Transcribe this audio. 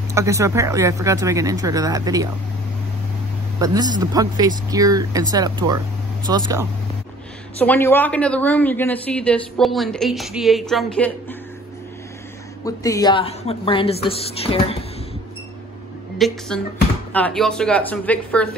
Okay, so apparently I forgot to make an intro to that video. But this is the Punkface gear and setup tour. So let's go. So when you walk into the room, you're gonna see this Roland HD8 drum kit with the, what brand is this chair? Dixon. You also got some Vic Firth.